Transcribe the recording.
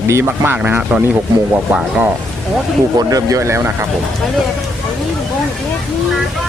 ดีมากๆนะฮะตอนนี้6 โมงกว่าๆก็ผู้คนเริ่มเยอะแล้วนะครับผม ไปเลยไปนี่ผมเล็กนี่